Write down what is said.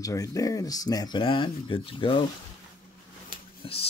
It's right there. Just snap it on. Good to go.